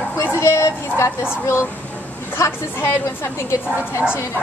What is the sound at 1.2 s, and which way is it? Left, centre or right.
Speech, left.